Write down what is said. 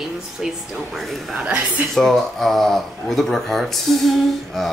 Please don't worry about us. So, we're the Brookharts.